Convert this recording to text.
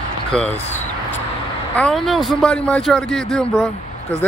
Cause I don't know, somebody might try to get them, bro. Cause